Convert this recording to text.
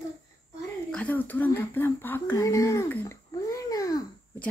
கதவு தூரங்க, அப்பதான் பார்க்கலாம் என்ன இருக்குன்னு. வேணாம்.